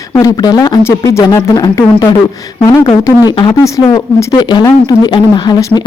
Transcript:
మరి ఇప్పుడు ఎలా అని చెప్పి జనార్దన్ అంటూ ఉంటాడు. మనం గౌతమ్ని ఆఫీస్లో ఉంచితే ఎలా ఉంటుంది అని మహాలక్ష్మి.